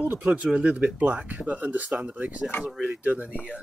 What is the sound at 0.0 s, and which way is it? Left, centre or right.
Speech, right.